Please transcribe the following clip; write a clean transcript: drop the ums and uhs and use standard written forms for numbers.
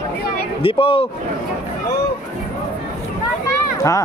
दीपू, हाँ।